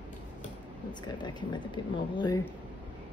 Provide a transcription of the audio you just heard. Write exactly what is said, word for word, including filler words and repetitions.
Let's go back in with a bit more blue.